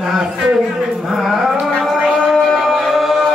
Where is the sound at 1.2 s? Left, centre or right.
Centre.